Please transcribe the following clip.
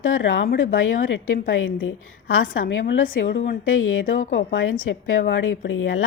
రాముడి భయం రెట్టింపయింది. ఆ సమయంలో శివుడు ఉంటే ఏదో ఒక ఉపాయం చెప్పేవాడు. ఇప్పుడు ఎలా?